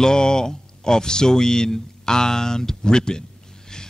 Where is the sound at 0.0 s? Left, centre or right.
Left.